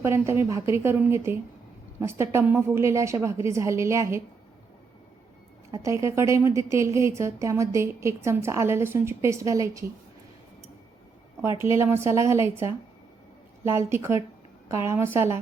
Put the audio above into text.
पर्यंत मी भाकरी करून घेते. मस्त टम्म फुगलेल्या अशा भाकरी झालेल्या आहेत. आता एका कढईमध्ये तेल घ्यायचं, त्यामध्ये 1 चमचा आलं लसूणची पेस्ट घालायची, वाटलेला मसाला घालायचा, लाल तिखट, काळा मसाला.